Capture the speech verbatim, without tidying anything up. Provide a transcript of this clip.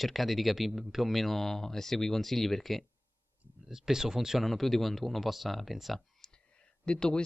Cercate di capire più o meno e seguire i consigli, perché spesso funzionano più di quanto uno possa pensare. Detto questo,